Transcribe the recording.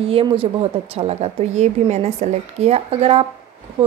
ये मुझे बहुत अच्छा लगा, तो ये भी मैंने सेलेक्ट किया। अगर आप हो।